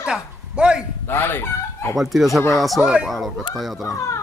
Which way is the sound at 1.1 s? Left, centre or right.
Left.